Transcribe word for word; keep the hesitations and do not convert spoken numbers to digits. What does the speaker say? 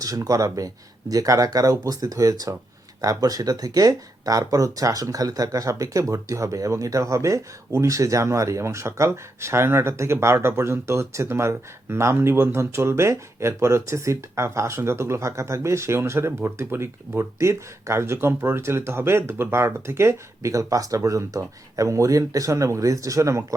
করাবে যে কারা কারা উপস্থিত হয়েছ। তারপর সেটা থেকে তারপর হচ্ছে আসন খালি থাকা সাপেক্ষে ভর্তি হবে এবং এটা হবে উনিশে জানুয়ারি এবং সকাল সাড়ে নয়টা থেকে বারোটা পর্যন্ত হচ্ছে তোমার নাম নিবন্ধন চলবে। এরপরে হচ্ছে সিট আসন যতগুলো ফাঁকা থাকবে সেই অনুসারে ভর্তি পরি ভর্তির কার্যক্রম পরিচালিত হবে দুপুর বারোটা থেকে বিকাল পাঁচটা পর্যন্ত এবং ওরিয়েন্টেশন এবং রেজিস্ট্রেশন এবং।